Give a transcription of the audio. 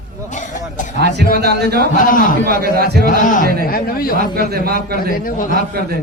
આશીર્વાદ આલ દેજો, મારા માફી માંગે છે, આશીર્વાદ આલ દે. માફ કર દે, માફ કર દે, માફ કર દે.